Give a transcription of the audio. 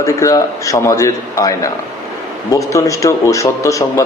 সাংবাদিকরা সমাজের আয়না। বস্তুনিষ্ঠ ও সত্য সংবাদ।